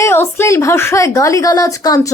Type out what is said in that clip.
অশ্লীল ভাষায় গালিগালাজ।